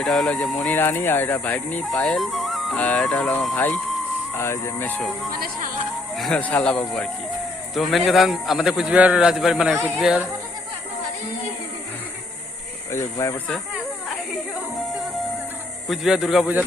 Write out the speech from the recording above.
এটা হলো যে মণি রানী, আর এটা ভাগ্নি পায়েল, আর এটা হলো আমার ভাই, আর যে মেশো শালা বাবু আর কি। তো মেন কথা আমাদের কুচবিহার রাজবাড়ি, মানে কুচবিহার ওই যে ঘুমায় পড়ছে, কুচবিহার দুর্গাপূজা।